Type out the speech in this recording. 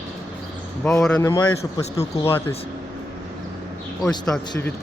Бауера немає, щоб поспілкуватись. Ось так всі.